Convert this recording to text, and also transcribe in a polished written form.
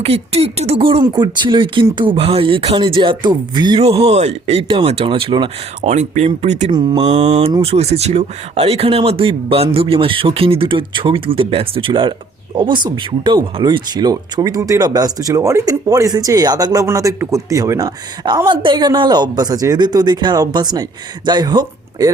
একটু একটু তো গরম করছিলই, কিন্তু ভাই এখানে যে এত ভিড় হয় এইটা আমার জানা ছিল না। অনেক প্রেম প্রীতির মানুষও এসেছিল। আর এখানে আমার দুই বান্ধবী, আমার সখিনী দুটো ছবি তুলতে ব্যস্ত ছিল। আর অবশ্য ভিউটাও ভালোই ছিল, ছবি তুলতে এরা ব্যস্ত ছিল। অনেকদিন পর এসেছে, আধা না তো একটু করতেই হবে না। আমার দেখা না হলে অভ্যাস আছে, এদের তো দেখে আর অভ্যাস নাই। যাই হোক।